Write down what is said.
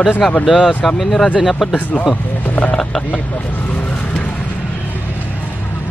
Pedas nggak pedas? Kami ini rajanya pedas loh. Oke, siap. Di pedas.